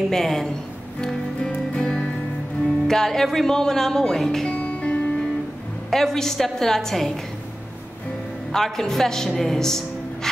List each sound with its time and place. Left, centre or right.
0.1 s a woman's voice: centre
1.0 s music: centre
2.6 s speech: centre
4.5 s music: left
5.9 s a woman's voice: centre
8.5 s speech: centre